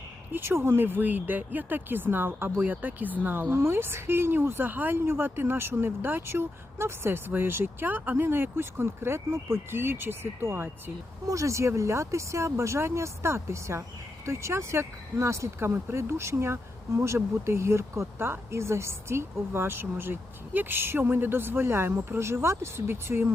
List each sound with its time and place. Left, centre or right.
0.3 s speech: right
11.3 s speech: right